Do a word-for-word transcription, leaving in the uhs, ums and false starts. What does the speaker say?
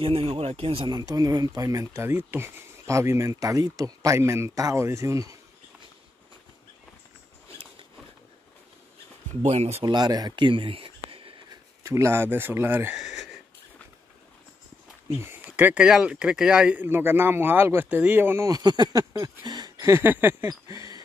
Tienen ahora aquí en San Antonio bien pavimentadito, pavimentadito, pavimentado, dice uno. Buenos solares aquí, miren. Chuladas de solares. ¿Cree que ya, cree que ya nos ganamos algo este día o no?